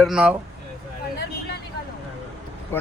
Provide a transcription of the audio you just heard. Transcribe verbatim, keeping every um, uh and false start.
नाव. पंढरपूरला निघालो.